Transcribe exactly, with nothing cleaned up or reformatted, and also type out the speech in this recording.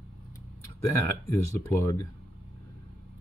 That is the plug.